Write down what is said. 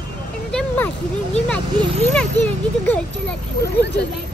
माती रंगी, माती रंगी, माती रंगी, तू घर चला, तू घर चला.